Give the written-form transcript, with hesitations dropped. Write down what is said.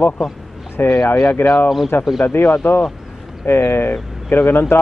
Bosco. Se había creado mucha expectativa todo. Creo que no entraba.